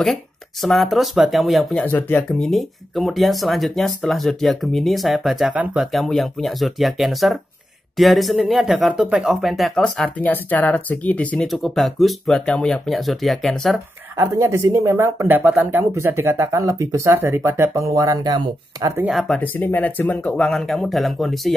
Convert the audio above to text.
Oke, semangat terus buat kamu yang punya zodiak Gemini. Kemudian selanjutnya setelah zodiak Gemini saya bacakan buat kamu yang punya zodiak Cancer. Di hari Senin ini ada kartu Page of Pentacles, artinya secara rezeki di sini cukup bagus buat kamu yang punya zodiak Cancer. Artinya di sini memang pendapatan kamu bisa dikatakan lebih besar daripada pengeluaran kamu. Artinya apa? Di sini manajemen keuangan kamu dalam kondisi